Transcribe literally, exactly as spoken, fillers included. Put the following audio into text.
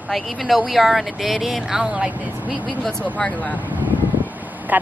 Like, even though we are on the dead end, I don't like this. We, we can go to a parking lot.